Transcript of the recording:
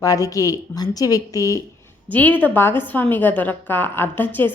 వారికి మంచి వ్యక్తి జీవిత భాగస్వామిగా దొరక్క అర్థం.